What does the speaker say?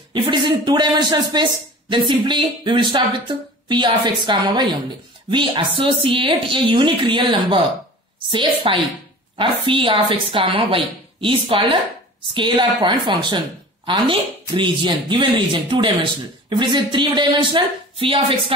If it is in two-dimensional space, then simply we will stop with p of x comma y only. We associate a unique real number, say phi or phi of x comma y is called a scalar point function on the region, given region, two-dimensional. If it is a three-dimensional, phi of x